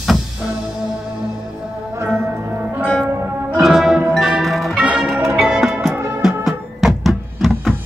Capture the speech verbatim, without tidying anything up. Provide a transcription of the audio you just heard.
(no speech)